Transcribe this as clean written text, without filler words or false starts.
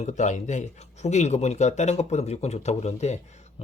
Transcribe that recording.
것도 아닌데 후기 읽어보니까 다른 것보다 무조건 좋다고 그러는데.